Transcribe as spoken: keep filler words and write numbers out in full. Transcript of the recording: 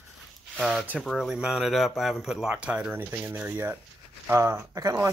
Uh, temporarily mounted up. I haven't put Loctite or anything in there yet. Uh, I kinda like